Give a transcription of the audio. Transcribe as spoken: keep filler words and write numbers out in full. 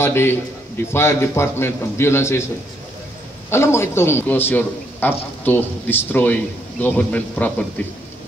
The, the fire department, ambulances. Alam mo itong because you're up to destroy government property.